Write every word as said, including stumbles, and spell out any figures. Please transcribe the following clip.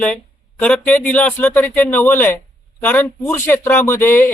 खरं ते दिलं असलं तरी ते नवल आहे, कारण पूर क्षेत्रामध्ये.